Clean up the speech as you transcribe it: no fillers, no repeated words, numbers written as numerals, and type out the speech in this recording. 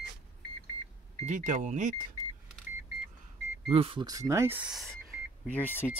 Detail on it. Roof looks nice. Rear seats.